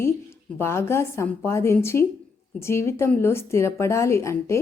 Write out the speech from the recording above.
బాగా సంపాదించి జీవితంలో స్థిరపడాలి అంటే.